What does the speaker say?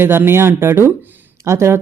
అన్నయ్య అంటాడు. ఆ తర్వాత.